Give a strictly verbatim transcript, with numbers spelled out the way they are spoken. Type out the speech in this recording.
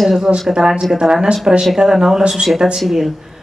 A tots els catalans i catalanes per aixecar de nou la societat civil.